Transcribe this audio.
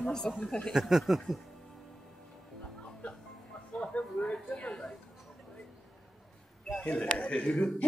Hello.